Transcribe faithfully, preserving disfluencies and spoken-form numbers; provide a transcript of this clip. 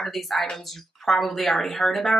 Of these items you've probably already heard about.